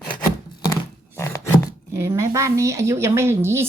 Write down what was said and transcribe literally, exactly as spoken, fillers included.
เห็นไหมบ้านนี้อายุยังไม่ถึงยี่